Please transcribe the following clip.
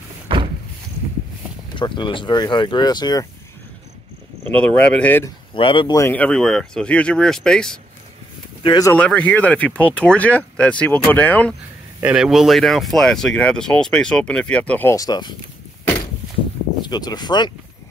Truck through this very high grass here. Another rabbit head, rabbit bling everywhere. So here's your rear space. There is a lever here that if you pull towards you, that seat will go down and it will lay down flat. So you can have this whole space open if you have to haul stuff. Let's go to the front.